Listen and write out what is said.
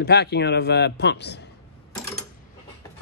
The packing out of pumps.